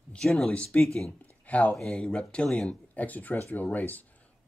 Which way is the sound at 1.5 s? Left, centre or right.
Left.